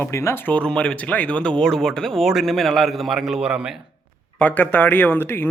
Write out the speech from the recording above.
அப்படின்னா store room மாதிரி வச்சுக்கலாம். இது வந்து ஓடு போட்டது. ஓடு இன்னுமே நல்லா இருக்குது, மரங்கள் ஊறாமல். பக்கத்தாடியே வந்துட்டு.